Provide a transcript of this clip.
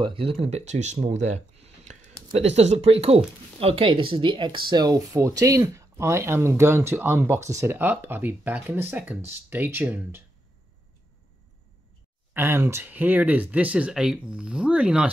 Work. He's looking a bit too small there. But this does look pretty cool. Okay, this is the XL14. I am going to unbox to set it up. I'll be back in a second. Stay tuned. And here it is. This is a really nice